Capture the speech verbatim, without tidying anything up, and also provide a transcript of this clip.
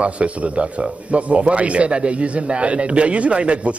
Access to the data. But, but, but they said that they're using the I N E C. They're using I N E C.